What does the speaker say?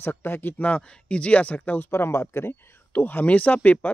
सकता है, कितना इजी आ सकता है, उस पर हम बात करें तो हमेशा पेपर।